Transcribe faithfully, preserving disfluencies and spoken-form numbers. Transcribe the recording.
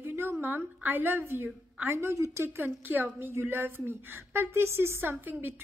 You know, Mom, I love you. I know you taken care of me, you love me. But this is something between.